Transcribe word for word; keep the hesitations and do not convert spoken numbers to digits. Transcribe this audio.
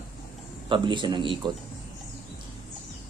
Pabilisan ng ikot.